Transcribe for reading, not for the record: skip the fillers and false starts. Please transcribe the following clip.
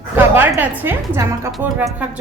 Covered আছে জামা কাপড় রাখার।